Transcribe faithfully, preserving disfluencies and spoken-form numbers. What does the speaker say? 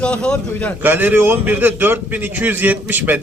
Galeri on birde dört bin iki yüz yetmiş metre.